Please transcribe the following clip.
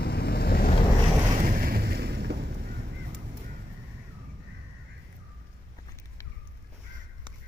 (no speech)